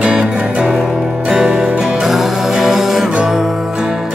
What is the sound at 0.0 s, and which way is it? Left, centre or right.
Music, right.